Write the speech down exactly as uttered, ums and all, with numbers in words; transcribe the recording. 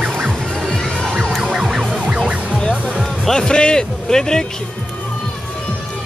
Hi Fre Frederik.